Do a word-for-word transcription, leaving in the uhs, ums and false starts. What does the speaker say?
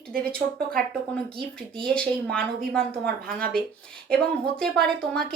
দেবে, ছোট্ট খাট্ট কোনো গিফট দিয়ে সেই মান অভিমান তোমার ভাঙাবে। এবং হতে পারে তোমাকে।